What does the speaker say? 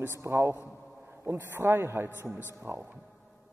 Missbrauchen und Freiheit zu missbrauchen.